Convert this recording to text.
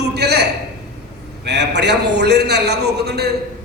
ഡ്യൂട്ടിയല്ലേ? മേപ്പടി ആ മുകളിലിരുന്ന് എല്ലാം നോക്കുന്നുണ്ട്.